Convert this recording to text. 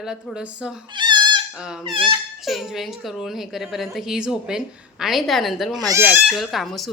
त्याला थोडंसं म्हणजे चेंज वेंज करून हे करेपर्यंत ही झोपेन आणि त्यानंतर मग माझी ॲक्च्युअल कामं सुरू.